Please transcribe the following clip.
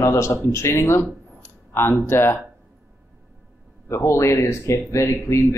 Others have been training them, and the whole area is kept very clean.